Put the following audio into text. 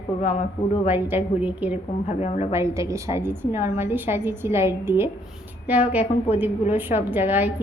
করবো আমার পুরো বাড়িটা ঘুরিয়ে কীরকমভাবে আমরা বাড়িটাকে সাজিয়েছি। নর্মালি সাজিয়েছি লাইট দিয়ে। যাই হোক, এখন প্রদীপগুলো সব জায়গায়।